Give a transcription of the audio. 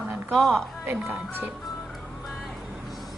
นั้นก็เป็นการเช็ด